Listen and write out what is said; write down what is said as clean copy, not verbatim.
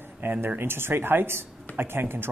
and their interest rate hikes, I can control.